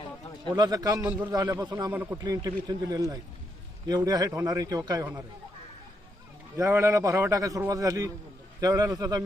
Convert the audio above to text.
पुलाचं काम मंजूर झाल्यापासून आम्हाला कुठली इंटिमेशन दिलेलं नाही, एवढी हाईट होणार आहे किंवा काय होणार आहे. ज्या वेळेला भरावा टाकायला सुरुवात झाली त्यावेळेला सुद्धा.